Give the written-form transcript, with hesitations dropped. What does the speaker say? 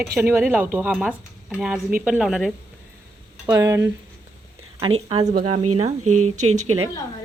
एक शनिवारी लावतो हा मास्क आणि आज मी पण लावणार आहे पण. आणि आज बघा, आम्ही ना हे चेंज केलं आहे.